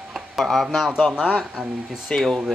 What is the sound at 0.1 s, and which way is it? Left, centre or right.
Speech, centre.